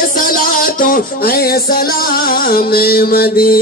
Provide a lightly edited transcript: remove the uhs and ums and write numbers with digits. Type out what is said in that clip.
صلاتون ۽ سلام مديني.